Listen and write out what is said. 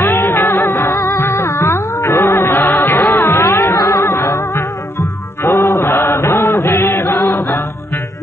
हो।